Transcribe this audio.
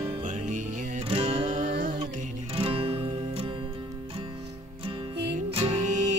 വലിയതാതെനിക്ക്. N.